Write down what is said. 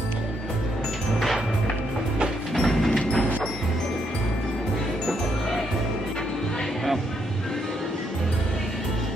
Well,